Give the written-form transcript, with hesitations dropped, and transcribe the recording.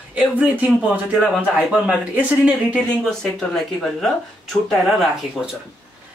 Everything पाउँछ, त्यसलाई भन्छ हाइपर मार्केट। यसरी नै रिटेलिङको सेक्टरलाई के गरेर छुट्याएर राखेको छ।